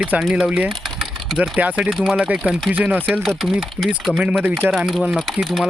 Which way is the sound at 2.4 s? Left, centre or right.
Right.